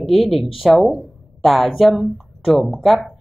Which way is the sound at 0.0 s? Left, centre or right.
Centre.